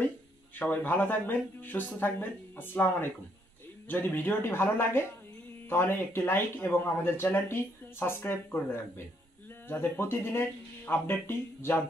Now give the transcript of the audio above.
সবাই ভালো থাকবেন, সুস্থ থাকবেন। আসসালামু আলাইকুম। যদি ভিডিওটি ভালো লাগে তাহলে একটি লাইক এবং আমাদের চ্যানেলটি সাবস্ক্রাইব করে রাখবেন, যাতে প্রতিদিনের আপডেটটি জানতে।